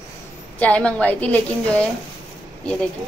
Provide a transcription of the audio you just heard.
चाय मंगवाई थी, लेकिन जो है ये देखें।